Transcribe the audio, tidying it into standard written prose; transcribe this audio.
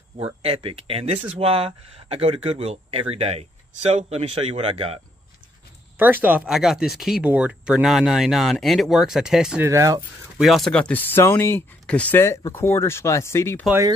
were epic, and this is why I go to Goodwill every day. So let me show you what I got. First off, I got this keyboard for $9.99, and it works. I tested it out. We also got this Sony cassette recorder slash CD player.